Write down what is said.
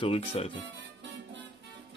Der Rückseite.